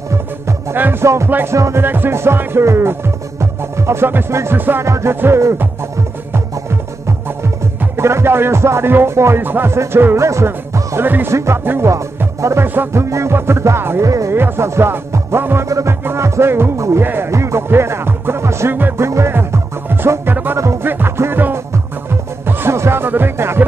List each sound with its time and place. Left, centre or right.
0.1 s music: right
0.7 s music: right
1.0 s music: right
4.6 s music: right
4.8 s music: right
11.1 s music: right
11.3 s music: right
12.4 s music: right
12.6 s music: right
13.1 s music: right
14.0 s music: right
14.3 s music: right
17.0 s music: right
17.3 s music: right